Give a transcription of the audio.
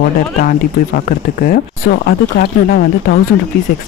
Border தாண்டி போய் பார்க்குறதுக்கு. ஸோ அது காட்டணுன்னா வந்து 1000 ருபீஸ்.